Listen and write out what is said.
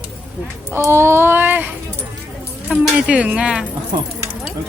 โอ้ยทำไมถึงอ่ะ